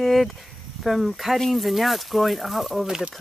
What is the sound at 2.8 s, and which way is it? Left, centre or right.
Speech, centre.